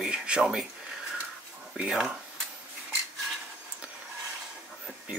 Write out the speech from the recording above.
Xiaomi Wiha.